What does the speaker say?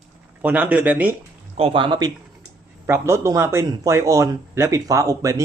พอน้ำเดือดแบบนี้ก็ฝามาปิด ปรับลดลงมาเป็นไฟอ่อนและปิดฝาอบแบบนี้